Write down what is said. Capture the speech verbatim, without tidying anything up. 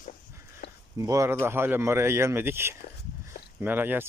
Bu arada hala Mera'ya gelmedik. Mera.